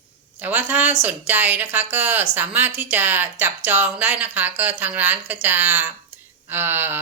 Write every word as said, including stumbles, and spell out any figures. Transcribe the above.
แต่ว่าถ้าสนใจนะคะก็สามารถที่จะจับจองได้นะคะ ก็ทางร้านก็จะ เอ่อ